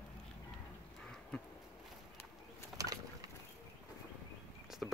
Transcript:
It's the